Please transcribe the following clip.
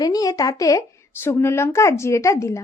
নিয়ে তাতে শুকনো লঙ্কা আর জিরেটা দিলাম।